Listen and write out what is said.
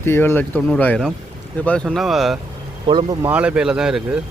7,90,000. இது பார்த்து சொன்னால் கொழும்பு மாலபேயில் தான் இருக்குது.